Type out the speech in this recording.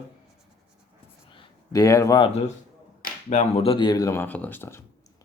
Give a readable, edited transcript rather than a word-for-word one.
Değer vardır. Ben burada diyebilirim arkadaşlar.